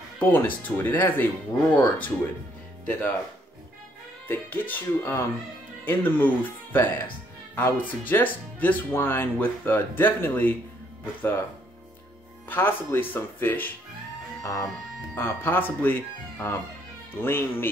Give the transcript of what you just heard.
fullness to it. It has a roar to it that gets you in the mood fast. I would suggest this wine with definitely with possibly some fish, possibly lean meat.